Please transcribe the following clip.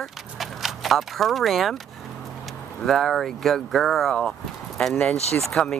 Up her ramp. Very good girl. And then she's coming.